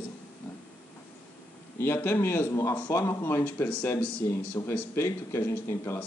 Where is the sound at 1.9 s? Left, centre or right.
Left.